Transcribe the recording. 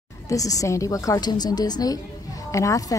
This is Sandy with Cartoons and Disney, and I found